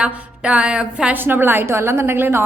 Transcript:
പറയുക, ഫാഷനബിൾ ആയിട്ടോ അല്ലെന്നുണ്ടെങ്കിൽ.